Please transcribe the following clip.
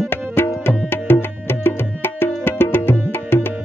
(no speech)